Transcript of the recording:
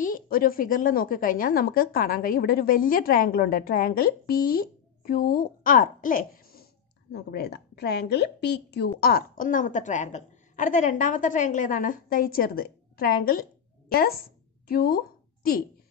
ഈ ഒരു ഫിഗറിൽ നോക്കിക്കഴിഞ്ഞാൽ നമുക്ക് കാണാൻ കഴിയും ഇവിടെ ഒരു വലിയ ട്രയാങ്കിൾ ഉണ്ട്, ട്രയാങ്കിൾ PQR അല്ലേ? നമുക്കിവിടെ എഴുതാം ട്രയാങ്കിൾ PQR, ഒന്നാമത്തെ ട്രയാങ്കിൾ. അടുത്ത രണ്ടാമത്തെ ട്രയാങ്കിൾ ഏതാണ്? ദാ ഈ ചെറുത് ട്രയാങ്കിൾ SQT.